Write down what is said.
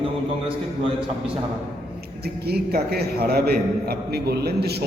তৃণমূল কংগ্রেসকে 2026-এ হারাবো। যে কি কাকে হারাবেন, আপনি বললেন যে।